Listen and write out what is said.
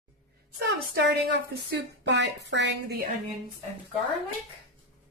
So I'm starting off the soup by frying the onions and garlic.